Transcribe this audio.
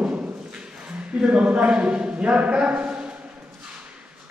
Idę go w takich miarkach.